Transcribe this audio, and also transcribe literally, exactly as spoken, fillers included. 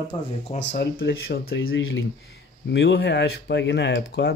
Dá pra ver, console PlayStation três Slim. Mil reais que paguei na época.